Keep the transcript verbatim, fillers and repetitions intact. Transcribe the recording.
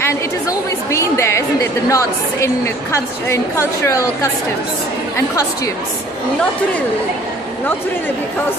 And it has always been there, isn't it? The knots in, in cultural customs and costumes. Not really. Not really, because